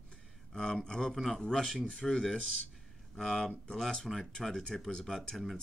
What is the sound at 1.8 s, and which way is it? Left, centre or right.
Speech, centre.